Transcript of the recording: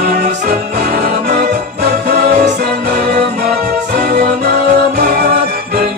Salamat, daghang salamat, salamat.